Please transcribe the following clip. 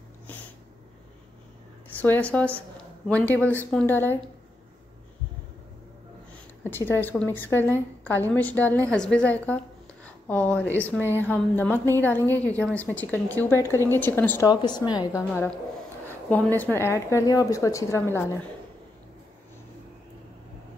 Soya sauce 1 tablespoon डाला है। अच्छी तरह इसको मिक्स कर लें। काली मिर्च डाल लें हस्बे ज़ायका। और इसमें हम नमक नहीं डालेंगे क्योंकि हम इसमें chicken cube add करेंगे। चिकन स्टॉक इसमें आएगा हमारा, वो हमने इसमें ऐड कर लिया। और इसको अच्छी तरह मिला लें।